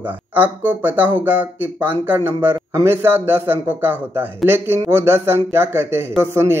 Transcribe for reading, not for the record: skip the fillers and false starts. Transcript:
आपको पता होगा कि PAN card number हमेशा 10 अंकों का होता है, लेकिन वो 10 अंक क्या कहते हैं तो सुनिए।